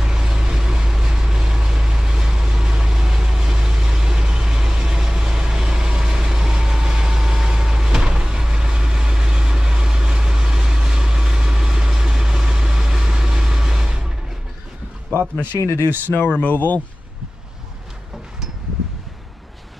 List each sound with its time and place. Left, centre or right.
0.0 s vehicle: centre
16.3 s speech: left